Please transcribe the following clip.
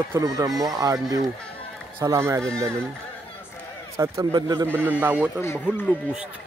ብትሉም ደግሞ እንዲሁ ሰላም አይደለንም። ጸጥም ብንልም ብንናወጥም በሁሉም ውስጥ።